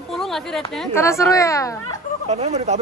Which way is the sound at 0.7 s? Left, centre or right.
Centre.